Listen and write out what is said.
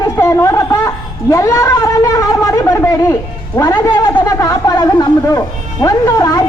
ಇಷ್ಟೇ ನೋಡ್ರಪ್ಪ, ಎಲ್ಲರೂ ಅರಣ್ಯ ಹಾಳು ಮಾಡಿ ಬರಬೇಡಿ, ವನದೇವತನ ಕಾಪಾಡೋದು ನಮ್ದು. ಒಂದು ರಾಜ್ಯ.